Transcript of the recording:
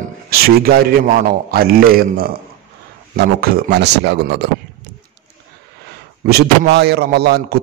സ്വീകാര്യമാണോ അല്ലേ എന്ന് നമുക്ക് മനസ്സിലാകുന്നത്. വിശുദ്ധമായ റമളാൻ.